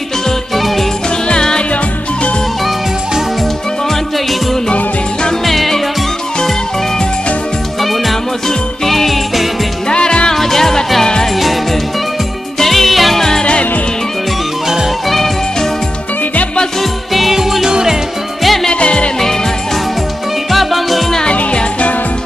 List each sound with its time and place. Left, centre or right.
1.3 s music: left
5.4 s music: centre
7.8 s music: centre
9.8 s music: left
10.3 s music: centre
11.3 s music: centre
13.4 s music: left
15.0 s music: centre
17.1 s music: centre
18.4 s music: centre
18.7 s music: left
20.5 s music: centre